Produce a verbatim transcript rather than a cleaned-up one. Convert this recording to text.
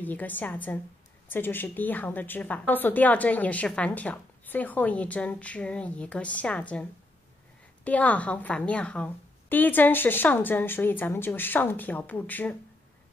一个下针，这就是第一行的织法。倒数第二针也是反挑，最后一针织一个下针。第二行反面行，第一针是上针，所以咱们就上挑不织。